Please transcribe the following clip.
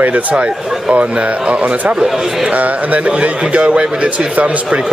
Way to type on a tablet, and then you can go away with your two thumbs pretty quickly.